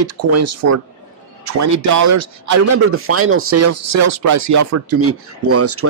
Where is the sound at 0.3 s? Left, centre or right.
Right.